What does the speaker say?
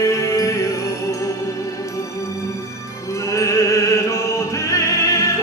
Little did